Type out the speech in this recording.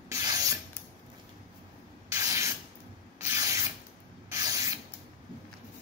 (no speech)